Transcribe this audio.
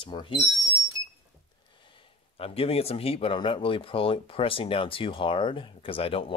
Some more heat. I'm giving it some heat, but I'm not really pressing down too hard because I don't